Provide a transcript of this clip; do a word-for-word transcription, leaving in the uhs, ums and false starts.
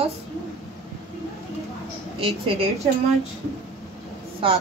एक से डेढ़ चम्मच, साथ।